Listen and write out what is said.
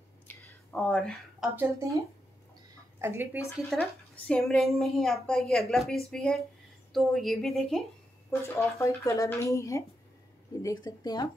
और अब चलते हैं अगले पीस की तरफ। सेम रेंज में ही आपका ये अगला पीस भी है, तो ये भी देखें कुछ of white colour में ही है, ये देख सकते हैं आप।